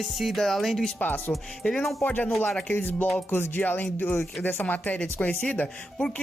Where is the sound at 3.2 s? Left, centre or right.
Left.